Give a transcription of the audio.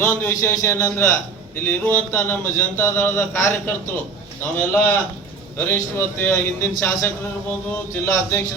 ಇನ್ನೊಂದು ವಿಶೇಷ ಏನಂದ್ರೆ, ಇಲ್ಲಿ ಇರುವಂಥ ನಮ್ಮ ಜನತಾದಳದ ಕಾರ್ಯಕರ್ತರು, ನಾವೆಲ್ಲ ಹರೀಶ್ ಹಿಂದಿನ ಶಾಸಕರು ಇರ್ಬೋದು, ಜಿಲ್ಲಾ ಅಧ್ಯಕ್ಷರು.